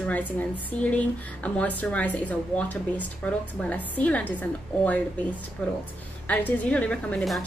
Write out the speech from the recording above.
Moisturizing and sealing. A moisturizer is a water-based product, while a sealant is an oil-based product. And it is usually recommended that